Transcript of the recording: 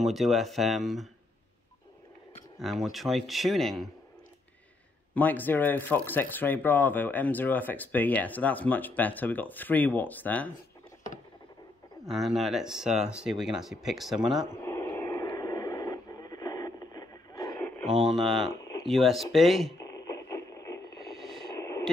We'll do FM and we'll try tuning. Mike 0 Fox X-Ray Bravo M0FXB. Yeah, so that's much better. We've got 3 watts there. And let's see if we can actually pick someone up on USB.